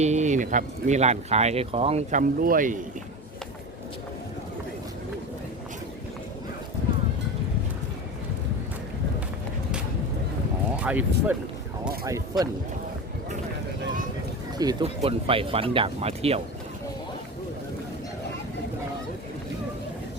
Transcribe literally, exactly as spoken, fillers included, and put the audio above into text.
นี่นะครับ มีร้านขายของชำร่วย หอไอเฟลหอไอเฟล ที่ทุกคนใฝ่ฝันอยากมาเที่ยว